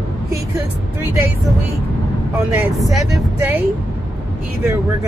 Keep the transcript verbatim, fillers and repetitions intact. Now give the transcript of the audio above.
He cooks three days a week. On that seventh day, either we're gonna